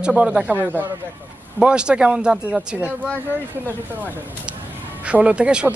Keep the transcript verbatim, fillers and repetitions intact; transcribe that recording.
বড় দেখাবো এবার। বড় দেখাবো। বয়সটা কেমন জানতে চাচ্ছি? এটার বয়স ওই ষোলো সতেরো মাসের মতো। ষোলো থেকে সতেরো।